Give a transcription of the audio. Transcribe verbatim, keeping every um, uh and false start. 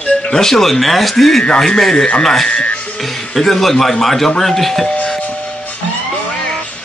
That shit look nasty. No, he made it. I'm not. It didn't look like my jumper.